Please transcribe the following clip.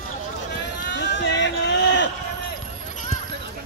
出聲啊！